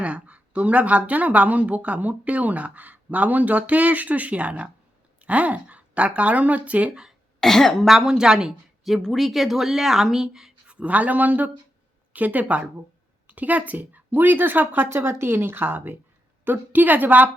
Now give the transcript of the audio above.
তোমরা ভাবছো না বামন বোকা, মোটেও না, বামন যথেষ্ট শিয়ানা। হ্যাঁ, তার কারণ হচ্ছে বামন জানে যে বুড়িকে ধরলে আমি ভালো মন্দ খেতে পারবো, ঠিক আছে, বুড়ি তো সব খরচাপাতি এনে খাওয়াবে, তো ঠিক আছে বাপ।